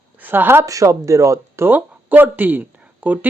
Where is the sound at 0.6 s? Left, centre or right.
Right.